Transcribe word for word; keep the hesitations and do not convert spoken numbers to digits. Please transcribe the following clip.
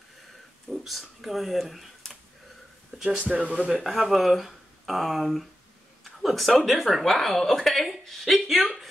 Oops, let me go ahead and adjust that a little bit. I have a, um, I look so different. Wow, okay, she cute.